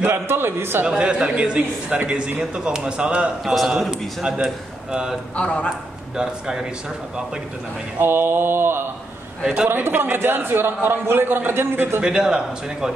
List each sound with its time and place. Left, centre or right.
0.1 s a man's voice: right
0.8 s a man's voice: centre
3.4 s a man's voice: centre
5.3 s a man's voice: centre
6.1 s a man's voice: centre
8.0 s a man's voice: right
12.0 s a man's voice: centre